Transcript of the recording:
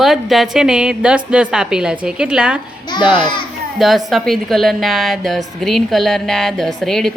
બધા છે ને 10 10 આપેલા છે. કેટલા? 10. 10 સફેદ કલરના, 10 ગ્રીન કલરના, 10 રેડ.